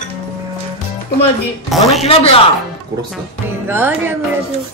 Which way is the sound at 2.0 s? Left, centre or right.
Centre.